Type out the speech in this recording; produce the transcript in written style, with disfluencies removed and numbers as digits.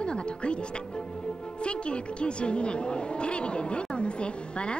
のが得意でした。1992年、テレビでレンを乗せバラン